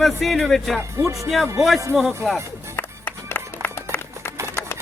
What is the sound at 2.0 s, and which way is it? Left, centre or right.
Speech, centre.